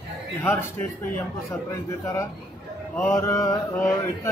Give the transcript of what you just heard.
कि हर स्टेज पे ये हमको सरप्राइज देता रहा और इतना।